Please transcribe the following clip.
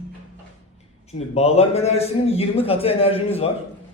Şimdi bağlanma enerjisinin 20 katı enerjimiz var.